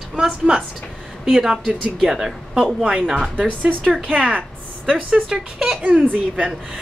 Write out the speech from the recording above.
must, must be adopted together. But why not? They're sister cats. They're sister kittens even.